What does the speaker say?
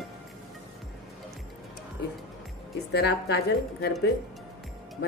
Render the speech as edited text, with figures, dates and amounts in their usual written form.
इस तरह आप काजल घर पे।